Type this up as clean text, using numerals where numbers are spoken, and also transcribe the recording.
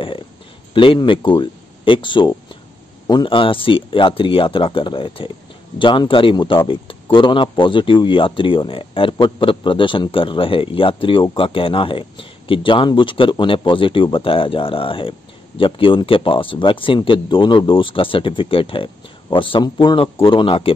है। प्लेन में कुल 179 यात्री यात्रा कर रहे थे। जानकारी मुताबिक कोरोना पॉजिटिव यात्रियों ने एयरपोर्ट पर प्रदर्शन कर रहे यात्रियों का कहना है कि जानबूझकर उन्हें पॉजिटिव बताया जा रहा है, जबकि उनके पास वैक्सीन के दोनों डोज का सर्टिफिकेट है और संपूर्ण कोरोना के।